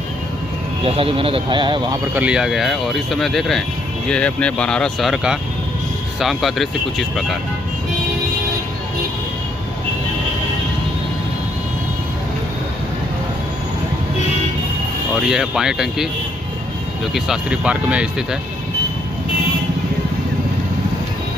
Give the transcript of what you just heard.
जैसा कि मैंने दिखाया है वहाँ पर कर लिया गया है। और इस समय देख रहे हैं ये है अपने बनारस शहर का शाम का दृश्य कुछ इस प्रकार। और यह है पानी टंकी जो कि शास्त्री पार्क में स्थित है।